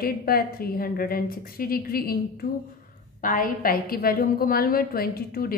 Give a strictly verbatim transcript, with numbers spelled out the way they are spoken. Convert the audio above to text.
By three hundred and sixty degree into pi. Pi की value हमको मालूम है twenty two.